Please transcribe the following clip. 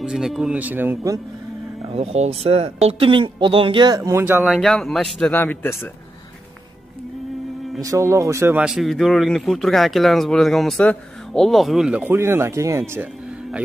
O'zinglar ko'rinishinglar mumkin. Xudo xohlasa 6000 odamga mo'ljallangan masjidlardan bittasi. Inshaalloh o'sha mana shu videorolikni ko'rib turgan akalarimiz bo'ladigan bo'lsa, Alloh yo'lida qo'lingizdan kelgancha.